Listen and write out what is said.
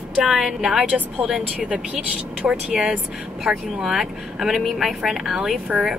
Done. Now I just pulled into the Peach Tortillas parking lot. I'm gonna meet my friend Allie for